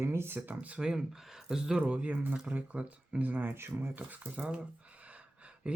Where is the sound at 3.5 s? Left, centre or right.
Right.